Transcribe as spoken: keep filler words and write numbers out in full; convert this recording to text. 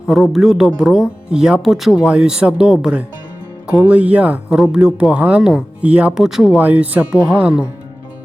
роблю добро, я почуваюся добре. Коли я роблю погано, я почуваюся погано.